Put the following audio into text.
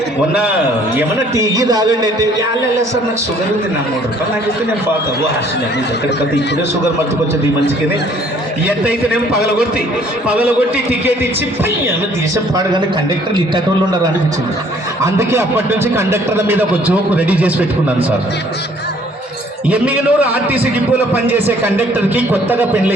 మొన్న ఏమన్నా టీ తాగండి అంటే యాలే సార్, నాకు షుగర్ ఉంది, నా 3 రూపాయలు నాకు ఇస్తే నేను పోతా. వాసన ఎక్కడికంటే ఇప్పుడే షుగర్ మత్తుకొచ్చింది ఈ మనిషికి. ఎట్టయితేనేమో పగలగొట్టి టికెట్ ఇచ్చి పయ్యను దేశం పాడుగానే కండక్టర్లు ఇట్టటోళ్ళు ఉన్నారు అనిపించింది. అందుకే అప్పటి నుంచి కండక్టర్ల మీద ఒక జోక్ రెడీ చేసి పెట్టుకున్నాను సార్. ఎమ్మిగనూరు ఆర్టీసీ డిపోలో పనిచేసే కండక్టర్కి కొత్తగా పెళ్లి.